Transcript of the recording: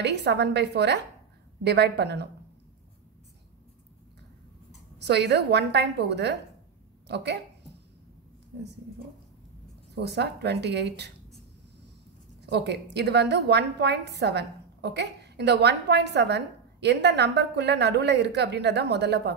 7 by 4 divide பண்ணணும். So இது one time போகுது. Okay, 0 4 28. Okay, இது வந்து 1.7. ஓகே, இந்த 1.7 எந்த நம்பருக்குள்ள நடுவில் இருக்குது அப்படின்றத முதல்ல பார்க்கணும்.